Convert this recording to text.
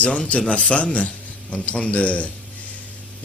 Présente ma femme en train de.